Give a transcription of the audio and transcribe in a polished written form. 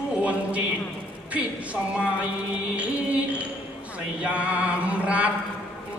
วนจิตพิสมัย สยามรัฐ